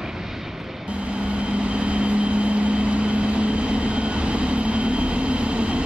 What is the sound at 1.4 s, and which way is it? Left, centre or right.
Vehicle, right.